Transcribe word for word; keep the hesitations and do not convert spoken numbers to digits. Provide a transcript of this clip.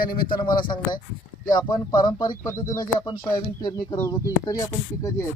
या निमित्तानं मला सांगणं आहे की आपण पारंपरिक पद्धतीनं जे आपण सोयाबीन पेरणी करत होतो की इतरही आपण पिकं जी आहेत.